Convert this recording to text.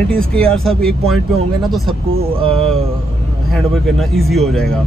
इसके यार सब एक पॉइंट पे होंगे ना तो सबको हैंड ओवर करना इजी हो जाएगा।